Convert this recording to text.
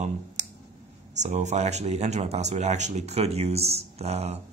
So if I actually enter my password, I actually could use the